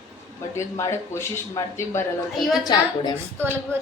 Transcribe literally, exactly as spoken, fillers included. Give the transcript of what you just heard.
But ಇವತ್ತು ಮಾಡಕ್ಕೆ ಕೋಶಿಶ್ ಮಾಡ್ತೀವಿ, ಬರಲ್ಲ ಅಂತ ಚಾ ಕುಡಿಯಮ್ಮ.